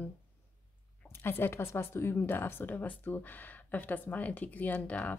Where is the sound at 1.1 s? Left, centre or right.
Left.